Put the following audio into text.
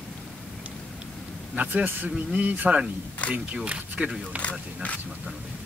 夏休みにさらに連休をくっつけるような形になってしまったので。